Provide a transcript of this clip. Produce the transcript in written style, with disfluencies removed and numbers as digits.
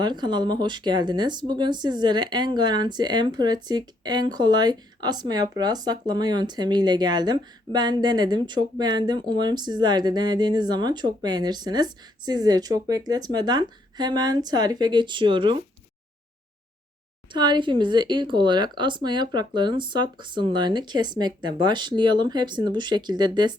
Kanalıma hoş geldiniz. Bugün sizlere en garanti, en pratik, en kolay asma yaprağı saklama yöntemiyle geldim. Ben denedim, çok beğendim. Umarım sizler de denediğiniz zaman çok beğenirsiniz. Sizleri çok bekletmeden hemen tarife geçiyorum. Tarifimize ilk olarak asma yapraklarının sap kısımlarını kesmekle başlayalım. Hepsini bu şekilde